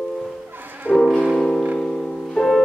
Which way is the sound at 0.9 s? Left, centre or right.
Centre.